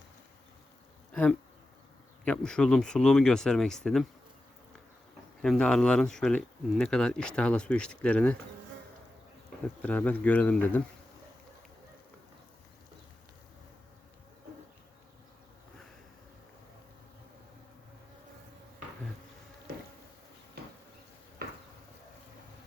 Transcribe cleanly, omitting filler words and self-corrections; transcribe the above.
Hem yapmış olduğum suluğumu göstermek istedim. Hem de arıların şöyle ne kadar iştahla su içtiklerini hep beraber görelim dedim. Evet.